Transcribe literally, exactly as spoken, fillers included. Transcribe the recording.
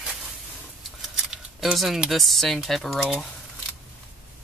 It was in this same type of roll.